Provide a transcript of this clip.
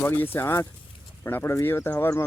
વાગી જશે 8, પણ આપણે વી હતા સવારમાં.